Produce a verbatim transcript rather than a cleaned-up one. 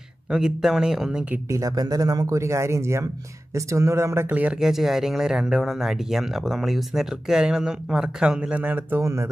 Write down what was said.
നമുക്ക് ഇത്തവണ ഒന്നും കിട്ടിയില്ല. അപ്പോൾ എന്തായാലും നമുക്കൊരു കാര്യം ചെയ്യാം, ജസ്റ്റ് ഒന്നുകൂടെ നമ്മുടെ ക്ലിയർ ക്യാച്ച് കാര്യങ്ങൾ രണ്ട് തവണ ഒന്ന് അടിക്കാം. അപ്പോൾ നമ്മൾ യൂസ് ചെയ്യുന്ന ട്രിക്ക് കാര്യങ്ങളൊന്നും വർക്കാവുന്നില്ല എന്നാണ് തോന്നുന്നത്.